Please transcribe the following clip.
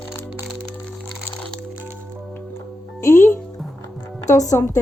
I to są te